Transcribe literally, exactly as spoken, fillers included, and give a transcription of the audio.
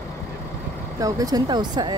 Tàu cái chuyến tàu.